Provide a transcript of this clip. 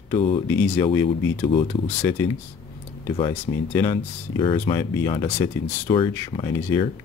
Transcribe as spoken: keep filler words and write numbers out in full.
To the easier way would be to go to settings, device maintenance. Yours might be under settings, storage. Mine is here.